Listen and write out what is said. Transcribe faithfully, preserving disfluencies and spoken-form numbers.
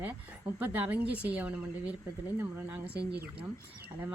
முப்பத்தாறு இங்கே செய்யணும் விருப்பத்தில் இந்த முறை நாங்கள் செஞ்சிருக்கோம். அதில்.